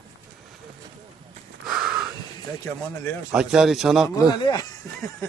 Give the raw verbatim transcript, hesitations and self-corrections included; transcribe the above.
Hakkari Çanaklı.